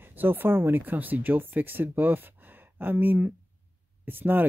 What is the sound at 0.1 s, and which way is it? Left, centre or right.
Speech, right.